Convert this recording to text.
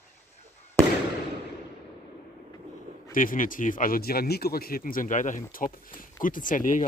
Definitiv. Also die Nico-Raketen sind weiterhin top. Gute Zerleger.